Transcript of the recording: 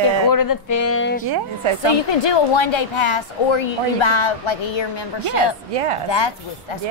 Can order the fish. Yeah. So you can do a one-day pass, or you buy like a year membership. Yes, yes. That's